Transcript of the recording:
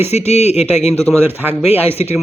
ICT এটা কিন্তু তোমাদের থাকবেই। আইসিটির।